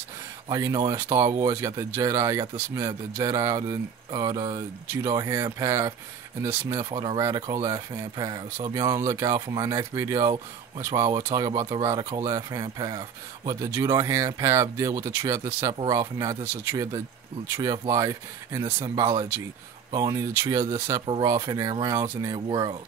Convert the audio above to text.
Like, you know, in Star Wars, you got the Jedi, you got the Smith. The Jedi are the Judo hand path, and the Smith are the radical left hand path. So be on the lookout for my next video, which I will talk about the radical left hand path. What the Judo hand path did with the tree of the Sephiroth, and not just the tree of life and the symbology, but only the tree of the Sephiroth in their realms and their worlds.